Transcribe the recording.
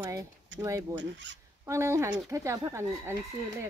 หน่วยบน บางหนึ่งหันเขาเจ้าพากันอันซื้อเลข